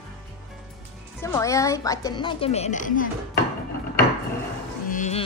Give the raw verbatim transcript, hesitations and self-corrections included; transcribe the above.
Số muội ơi, bỏ chỉnh ra cho mẹ để nè. Ừ.